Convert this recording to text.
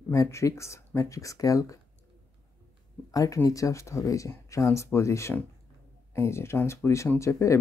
Matrix, matrix Calc, আরেকটু নিচে আসতে হবে, এই যে ট্রান্সপোজিশন, এই যে ট্রান্সপোজিশন চেপে।